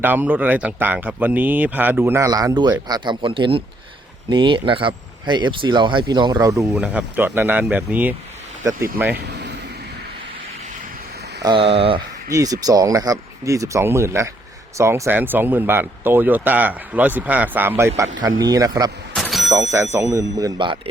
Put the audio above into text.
ดำรถอะไรต่างๆ ครับ วันนี้พาดูหน้าร้านด้วย พาทำคอนเทนต์ นี้นะครับ ให้ FC เราให้พี่น้องเราดูนะครับ จอดนานๆแบบนี้จะติดไหม22นะครับ22หมื่นนะ220,000 บาทโตโยต้า115 3ใบปัดคันนี้นะครับ220,000 บาท.